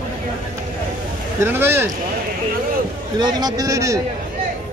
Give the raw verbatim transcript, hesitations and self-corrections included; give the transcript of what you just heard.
කිරණ අයියේ කිලෝ තුනක් විතර හිටියේ.